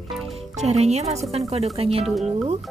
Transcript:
Caranya, masukkan kodokannya dulu.